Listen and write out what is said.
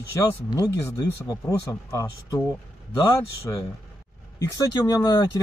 Сейчас многие задаются вопросом, а что дальше? И, кстати, у меня на